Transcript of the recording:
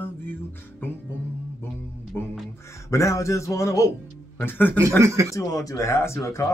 You. Boom, boom, boom, boom. But now I just wanna, whoa. You want you a house, you a car.